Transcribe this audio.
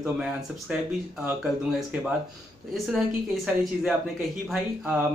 तो मैं अनसब्सक्राइब भी कर दूंगा इसके बाद। तो इस तरह की कई सारी चीज़ें आपने कही भाई।